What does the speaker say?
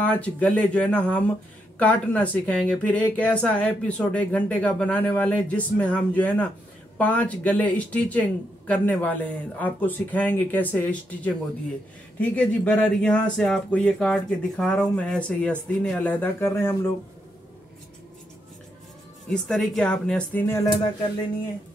5 गले जो है ना हम काटना सिखाएंगे। फिर एक ऐसा एपिसोड 1 घंटे का बनाने वाले हैं जिसमें हम जो है ना 5 गले स्टिचिंग करने वाले हैं, आपको सिखाएंगे कैसे स्टिचिंग होती है। ठीक है जी। बहरहाल यहाँ से आपको ये काट के दिखा रहा हूँ मैं, ऐसे ही आस्तीनें अलहदा कर रहे हैं हम लोग। इस तरीके आपने आस्तीनें अलहदा कर लेनी है।